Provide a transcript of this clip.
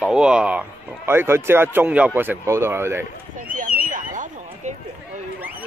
堡喎，哎，佢即刻衝咗入個城堡度啦，佢哋。上次阿 Mira 啦同阿 Gabriel 去玩。